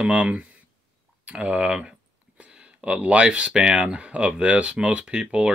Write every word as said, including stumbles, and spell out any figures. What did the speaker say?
Uh, lifespan of this. Most people are.